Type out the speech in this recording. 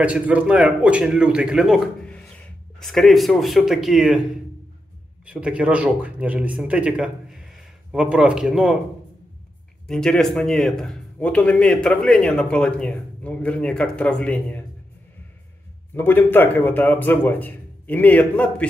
Четвертная, очень лютый клинок. Скорее всего, все-таки рожок, нежели синтетика в оправке. Но интересно не это. Вот он имеет травление на полотне. Ну, вернее, как травление. Но будем так его обзывать. Имеет надпись.